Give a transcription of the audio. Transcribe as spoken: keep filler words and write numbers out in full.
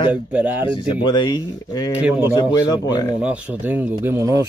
Y si se puede ir eh, cuando se pueda, pues. Qué monazo tengo, qué monazo.